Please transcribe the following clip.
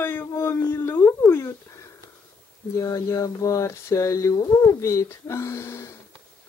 Его милуют. Дядя Барся любит.